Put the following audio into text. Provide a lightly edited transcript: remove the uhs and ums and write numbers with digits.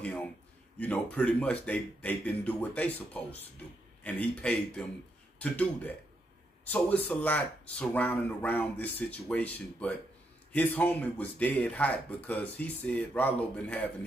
Him, you know, pretty much they didn't do what they supposed to do. And he paid them to do that. So it's a lot surrounding around this situation, but his homie was dead hot because he said Rollo been having